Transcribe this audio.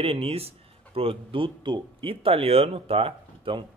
Berenice, produto italiano, tá? Então,